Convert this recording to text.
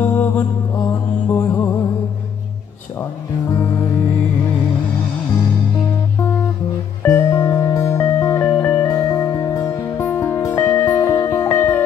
Vẫn còn bồi hồi trọn đời.